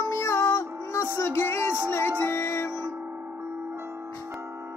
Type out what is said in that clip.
Ya nasıl gizledim?